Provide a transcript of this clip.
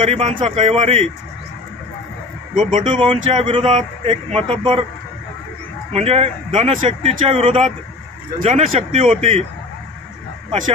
गरिबांचा कैवारी बटूभाऊंच्या विरोधात एक मतब्बर म्हणजे धनशक्तीच्या विरोधात जनशक्ती होती. अशा.